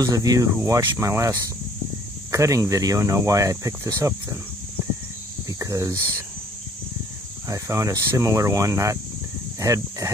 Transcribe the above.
Those of you who watched my last cutting video know why I picked this up then, because I found a similar one, not had